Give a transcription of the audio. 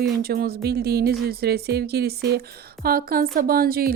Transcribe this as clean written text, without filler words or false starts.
Oyuncumuz bildiğiniz üzere sevgilisi Hakan Sabancı.